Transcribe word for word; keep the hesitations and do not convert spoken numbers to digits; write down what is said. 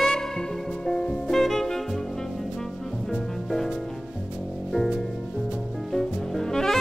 (no speech)